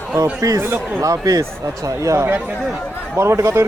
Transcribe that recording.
ও piece, লাউ piece. আচ্ছা, ইয়া বরবটি কত?